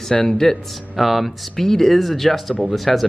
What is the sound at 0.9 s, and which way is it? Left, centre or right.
Speech, centre.